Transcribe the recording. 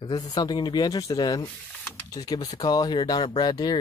If this is something you'd be interested in, just give us a call here down at Brad Deery.